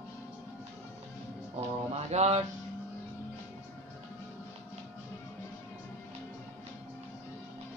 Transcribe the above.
Oh my gosh.